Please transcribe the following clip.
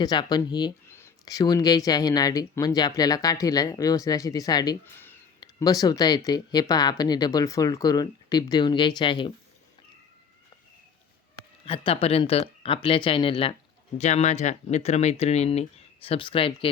आपण ही शिवून घ्यायची आहे नाडी, म्हणजे आपल्याला काठीला व्यवस्थित अशी ती साडी बसवता येते. हे पहा, आपण हे डबल फोल्ड करून टीप देऊन घ्यायची आहे. आत्तापर्यंत आपल्या चॅनलला ज्या माझ्या मित्रमैत्रिणींनी सबस्क्राईब केले.